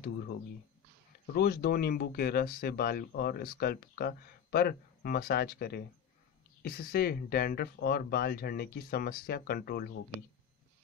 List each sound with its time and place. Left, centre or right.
1.2 s speech: left